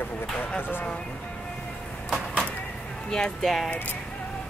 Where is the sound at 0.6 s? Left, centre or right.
Left.